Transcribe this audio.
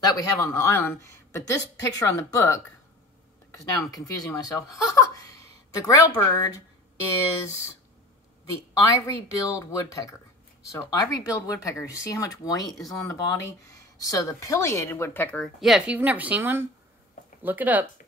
That we have on the island. But this picture on the book, because now I'm confusing myself, the grail bird is the ivory-billed woodpecker. So ivory-billed woodpecker, you see how much white is on the body? So the pileated woodpecker, yeah, if you've never seen one, look it up.